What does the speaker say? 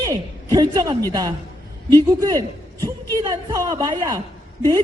결정합니다. 미국은 총기 난사와 마약,